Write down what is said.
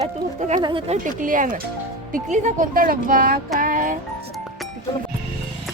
तू फक्त काय सांगितलं, टिकली आणा. टिकलीचा कोणता डब्बा काय?